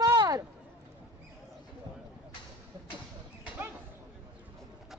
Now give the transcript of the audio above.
Bar.